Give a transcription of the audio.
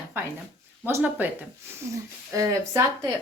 Файне. Можна пити. Взяти.